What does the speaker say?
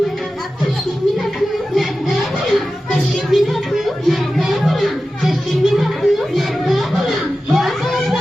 कशी मी नाचू, कशी मी नाचू, कशी मी नाचू.